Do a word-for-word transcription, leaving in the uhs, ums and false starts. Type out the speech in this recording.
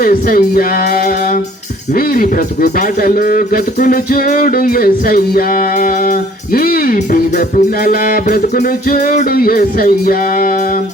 యేసయ్యా. వీరి బ్రతుకు బాటలో గతుకులు చూడు యేసయ్యా. ఈ బీద పిల్లల బ్రతుకులు చూడు యేసయ్యా.